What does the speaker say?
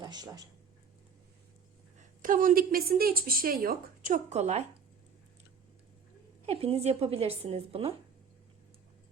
Arkadaşlar. Tavuğun dikmesinde hiçbir şey yok. Çok kolay. Hepiniz yapabilirsiniz bunu.